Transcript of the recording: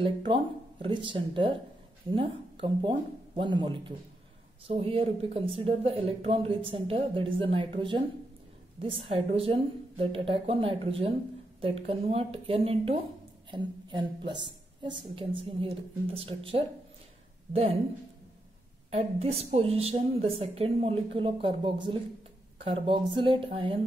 Electron rich center in a compound one molecule. So here if we consider the electron rich center, that is the nitrogen, this hydrogen that attack on nitrogen that convert N into N plus. Yes, you can see in here in the structure. Then at this position the second molecule of carboxylate ion.